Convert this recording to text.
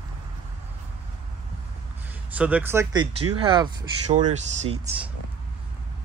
So it looks like they do have shorter seats.